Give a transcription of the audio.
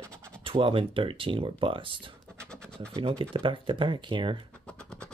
12 and 13 were bust. So if we don't get the back-to-back here.